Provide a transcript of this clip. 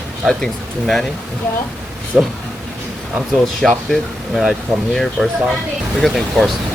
I think it's too many. Yeah. So I'm so shocked when I come here first time. Because of course.